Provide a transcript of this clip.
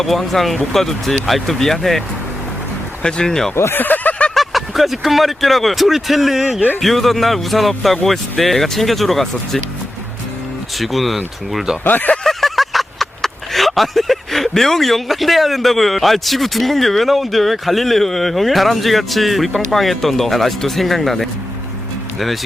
하고 항상 못 가줬지. 아직도 미안해. 해질녘. 끝까지 끝말잇기라고요. 스토리텔링. 예? 비 오던 날 우산 없다고 했을 때 내가 챙겨주러 갔었지. 지구는 둥글다. 아니, 내용이 연관돼야 된다고요. 아, 지구 둥근 게 왜 나온대요? 갈릴레오요, 형이? 다람쥐같이 우리 빵빵했던 너. 난 아직도 생각나네. 내내.